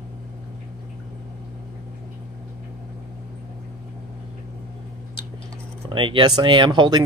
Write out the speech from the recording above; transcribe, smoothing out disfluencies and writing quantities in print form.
I guess I am holding